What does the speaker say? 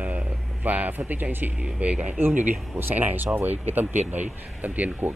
Và phân tích cho anh chị về cái ưu nhược điểm của xe này so với cái tầm tiền đấy, tầm tiền của.